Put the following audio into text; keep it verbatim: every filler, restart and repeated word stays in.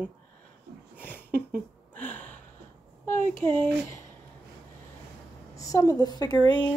Okay, some of the figurines.